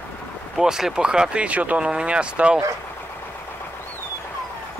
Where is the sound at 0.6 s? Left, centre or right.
Centre.